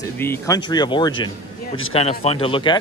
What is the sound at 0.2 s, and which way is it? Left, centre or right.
A man's voice, centre.